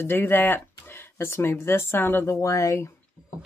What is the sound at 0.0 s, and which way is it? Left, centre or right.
Speech, left.